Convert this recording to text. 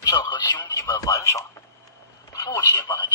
正和兄弟们玩耍，父亲把他。